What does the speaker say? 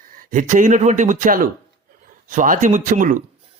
హెచ్చైనటువంటి Mutyalu, Swathi ముత్యములు.